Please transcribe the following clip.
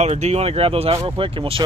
Or do you want to grab those out real quick and we'll show